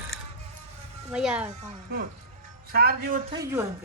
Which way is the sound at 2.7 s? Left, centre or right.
Right.